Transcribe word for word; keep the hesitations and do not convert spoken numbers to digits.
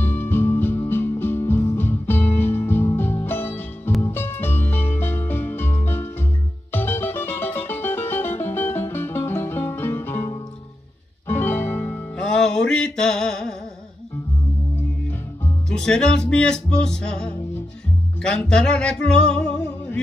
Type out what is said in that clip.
Ahorita tú serás mi esposa, cantará la gloria.